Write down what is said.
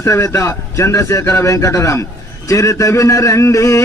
శాస్త్రవేత్త చంద్రశేఖర వెంకటరాం. చరిత వినరండి.